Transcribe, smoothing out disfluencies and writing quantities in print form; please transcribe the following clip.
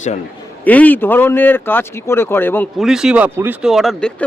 এই ধরনের কাজ কি করে করে? এবং পুলিশ তো অর্ডার দেখতে।